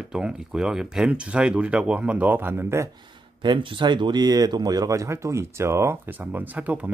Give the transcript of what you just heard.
활동 있고요. 뱀 주사위 놀이라고 한번 넣어봤는데 뱀 주사위 놀이에도 뭐 여러 가지 활동이 있죠. 그래서 한번 살펴보면.